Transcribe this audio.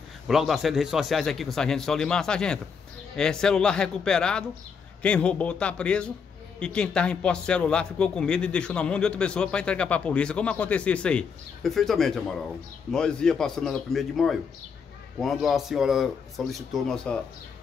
Blog da série de redes sociais aqui com o Sargento Solimar. Sargento, celular recuperado, quem roubou está preso e quem estava em posse de celular ficou com medo e deixou na mão de outra pessoa para entregar para a polícia. Como aconteceu isso aí? Perfeitamente, Amaral. Nós ia passando na 1º de maio, quando a senhora solicitou nossa